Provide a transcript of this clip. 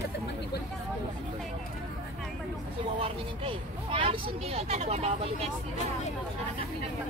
Kasi wawarningin ka eh. Alisin mo yan, pagbabalik ako.